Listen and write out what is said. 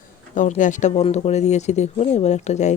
তখন গ্যাসটা বন্ধ করে দিয়েছি। দেখুন, এবার একটা জায়গা।